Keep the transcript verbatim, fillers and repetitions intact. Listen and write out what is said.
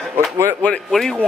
What, what, what, what do you want?